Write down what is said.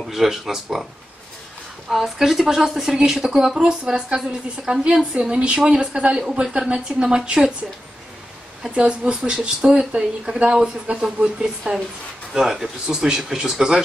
Ближайших нас планах. Скажите, пожалуйста, Сергей, еще такой вопрос. Вы рассказывали здесь о конвенции, но ничего не рассказали об альтернативном отчете. Хотелось бы услышать, что это и когда офис готов будет представить. Да, для присутствующих хочу сказать,